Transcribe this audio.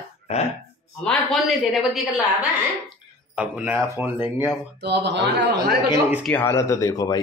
हैं? हमारे फोन नहीं देने को दिक्कत लगा है। अब नया फोन लेंगे अब। तो अब हमारे लेकिन इसकी हालत तो देखो भाई।